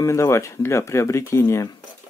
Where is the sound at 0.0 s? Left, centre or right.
Left.